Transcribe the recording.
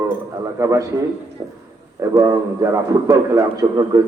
এলাকাবাসী এবং যারা ফুটবল খেলায় অংশগ্রহণ করেছে।